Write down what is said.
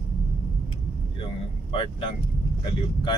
Yung part ng.